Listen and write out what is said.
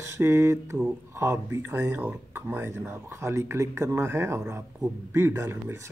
से। तो आप भी आएँ और कमाएँ जनाब। खाली क्लिक करना है और आपको $20 मिल सकता।